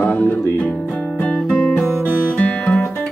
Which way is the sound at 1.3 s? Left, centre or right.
Centre.